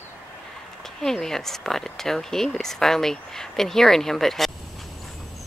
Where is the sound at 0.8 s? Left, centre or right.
Centre.